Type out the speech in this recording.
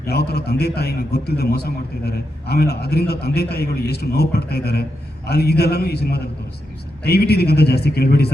ಯಾವ ಥರ ತಂದೆ ತಾಯಿನ ಗೊತ್ತಿಲ್ಲದೆ ಮೋಸ ಮಾಡ್ತಾ ಇದ್ದಾರೆ, ಆಮೇಲೆ ಅದರಿಂದ ತಂದೆ ತಾಯಿಗಳು ಎಷ್ಟು ನೋವು ಪಡ್ತಾ ಇದ್ದಾರೆ, ಅದು ಇದೆಲ್ಲನೂ ಈ ಸಿನಿಮಾದಲ್ಲಿ ತೋರಿಸ್ತೀವಿ ಸರ್. ದಯವಿಟ್ಟು ಇದಕ್ಕಿಂತ ಜಾಸ್ತಿ ಕೇಳಬೇಡಿ ಸರ್.